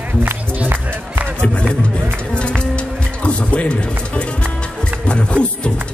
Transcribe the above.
El Malente. Cosa buena. Para justo.